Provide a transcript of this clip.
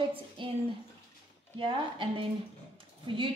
In here, and then for you.